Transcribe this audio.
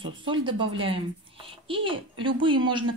Соль добавляем. И любые можно